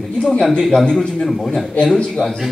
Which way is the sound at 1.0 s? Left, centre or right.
Left.